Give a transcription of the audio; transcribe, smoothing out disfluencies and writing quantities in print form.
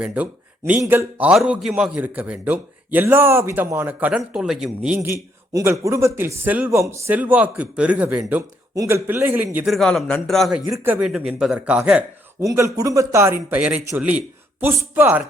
வேண்டும், நீங்கள் ஆரோக்கியமாக இருக்க வேண்டும், எல்லா விதமான கடன் தொல்லையும் நீங்கி உங்கள் குடும்பத்தில் செல்வம் செல்வாக்கு பெருக வேண்டும், உங்கள் பிள்ளைகளின் எதிர்காலம் நன்றாக இருக்க வேண்டும் என்பதற்காக உங்கள் குடும்பத்தாரின் பெயரை சொல்லி புஷ்ப.